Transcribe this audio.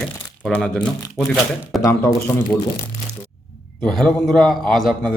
ফোলানোর জন্য প্রতিটাতে দামটা অবশ্য আমি বলবো। তো হ্যালো বন্ধুরা, আজ আপনাদের